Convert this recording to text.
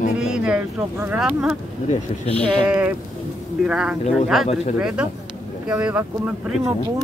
Linee il suo programma, che dirà anche agli altri, credo, che aveva come primo punto.